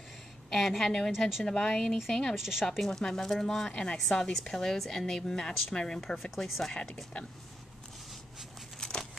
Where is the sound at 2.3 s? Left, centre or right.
Centre.